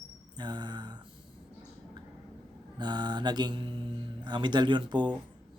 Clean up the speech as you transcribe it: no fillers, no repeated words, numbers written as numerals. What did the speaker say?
Na naging medalyon po.